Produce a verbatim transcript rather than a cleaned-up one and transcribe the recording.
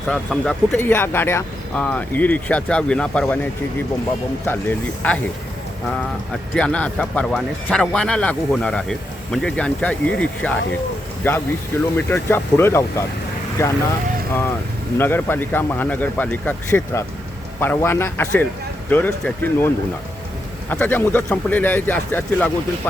समजा कुठेही या गाड्या ई रिक्षाच्या विनापरवान्याची जी बोंबाबोंब चाललेली आहे, अ, त्यांना आता परवाने सर्वांना लागू होणार आहेत. म्हणजे ज्यांच्या ई रिक्षा आहेत, ज्या वीस किलोमीटरच्या पुढं धावतात, त्यांना अ, नगरपालिका, महानगरपालिका क्षेत्रात परवाना असेल तरच त्याची नोंद होणार. आता ज्या मुदत संपलेल्या आहे, त्या आस्ते आस्ते लागू होतील.